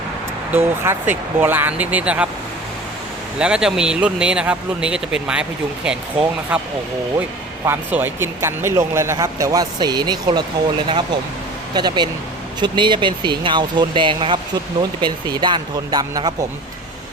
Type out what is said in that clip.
ดูคลาสสิกโบราณนิดๆนะครับ แล้วก็จะมีรุ่นนี้นะครับ รุ่นนี้ก็จะเป็นไม้พยุงแขนโค้งนะครับ โอ้โห ความสวยกินกันไม่ลงเลยนะครับ แต่ว่าสีนี่คนละโทนเลยนะครับ ผมก็จะเป็นชุดนี้จะเป็นสีเงาโทนแดงนะครับ ชุดนู้นจะเป็นสีด้านโทนดำนะครับ ผม